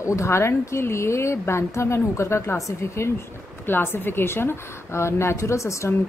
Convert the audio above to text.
उदाहरण के लिए बैंथम एंड हुकर का classification natural system.